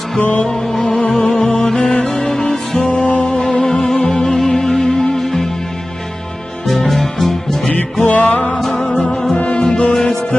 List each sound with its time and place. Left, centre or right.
0.4 s music: centre
0.9 s music: left
1.2 s music: centre
1.8 s music: left
2.1 s music: centre
2.8 s music: left
3.6 s music: centre
6.7 s music: centre
7.6 s music: left
8.5 s music: centre
9.3 s music: left